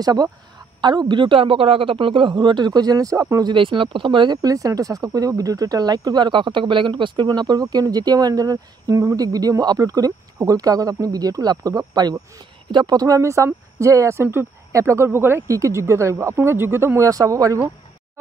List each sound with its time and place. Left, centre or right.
0.0 s speech: right
0.7 s a woman's voice: right
3.4 s speech: right
4.4 s speech: right
7.2 s speech: right
15.4 s speech: right
17.1 s speech: right